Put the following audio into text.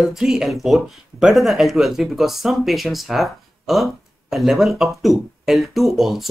L3, L4 better than L2, L3 because some patients have a level up to L2 also.